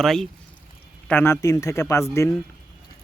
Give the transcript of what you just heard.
টানা 3 থেকে 5 দিন।